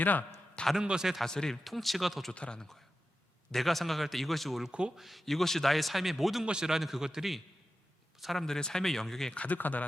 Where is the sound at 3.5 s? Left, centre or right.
Centre.